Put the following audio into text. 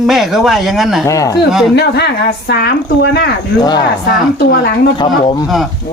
แม่ก็ว่าอย่างนั้นน่ะ คือเป็นแนวทางอ่ะสามตัวหน้าหรือว่าสามตัวหลังเนาะ ครับผม อ่า